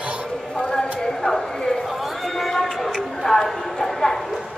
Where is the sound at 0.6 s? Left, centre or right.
Centre.